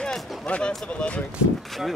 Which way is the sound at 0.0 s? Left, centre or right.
Centre.